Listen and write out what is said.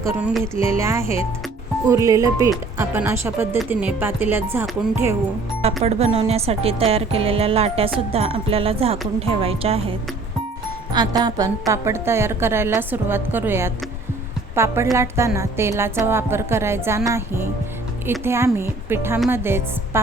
करून घेतलेले आहेत. उरलेलं पीठ आपण अशा पद्धतीने पातेल्यात झाकून ठेवू. पापड बनवण्यासाठी तयार केलेल्या लाट्यासुद्धा आपल्याला झाकून ठेवायच्या आहेत. आता आपण पापड तयार करायला सुरुवात करूयात. पापड लाटताना तेलाचा वापर करायचा नाही. इथे आम्ही पिठामध्येच.